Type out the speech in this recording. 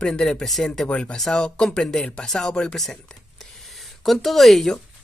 Comprender el presente por el pasado, comprender el pasado por el presente. Con todo ello,